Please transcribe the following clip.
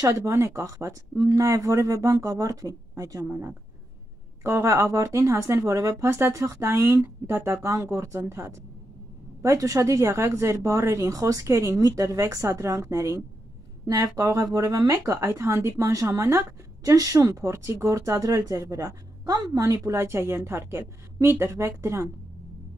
Շատ բան է կախված, նաև որևէ բան կավարտվի այդ ժամանակ։ Կարող է ավարտին հասնել որևէ փաստաթղթային դատական գործընթաց։ Բայց ուշադիր եղեք ձեր բառերին, խոսքերին, մի տրվեք սադրանքներին։ Նաև կարող է որևէ մեկը այդ հանդիպման ժամանակ ճնշում փորձի գործադրել ձեր վրա կամ մանիպուլյացիա ենթարկել։ Մի տրվեք դրան։